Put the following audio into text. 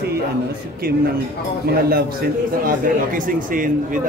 Si Kim ng mga love scene to other, kissing scene with